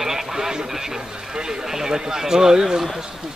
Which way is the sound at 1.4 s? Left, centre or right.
Right.